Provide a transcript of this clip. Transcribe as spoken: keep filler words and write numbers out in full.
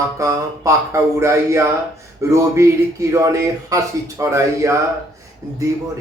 আঁকা পাখা উড়াইয়া, রবির কিরণে হাসি ছড়াইয়া দিব।